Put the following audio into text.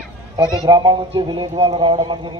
ప్రతి గ్రామం నుంచి విలేజ్ వాళ్ళు రావడం అనేది.